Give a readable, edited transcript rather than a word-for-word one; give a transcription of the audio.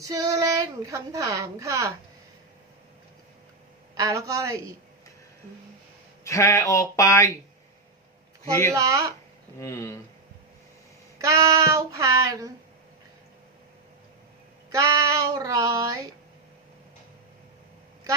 ชื่อเล่นคำถามค่ะ แล้วก็อะไรอีก แชร์ออกไป คนละ อืม 9,900